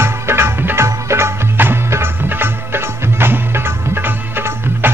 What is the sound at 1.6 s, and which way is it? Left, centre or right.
Music, right.